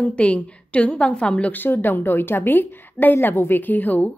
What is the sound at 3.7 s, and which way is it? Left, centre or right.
Speech, left.